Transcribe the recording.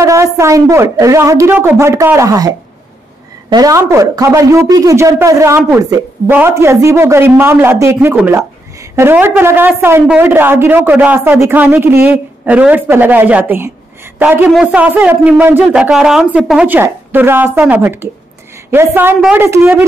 लगा sign board राहगीरों को भटका रहा है। रामपुर खबर यूपी के जनपद रामपुर से बहुत ही अजीबोगरीब मामला देखने को मिला। रोड पर लगा साइन बोर्ड राहगीरों को रास्ता दिखाने के लिए रोड पर लगाए जाते हैं ताकि मुसाफिर अपनी मंजिल तक आराम से पहुंच जाए तो रास्ता न भटके। यह साइन बोर्ड इसलिए भी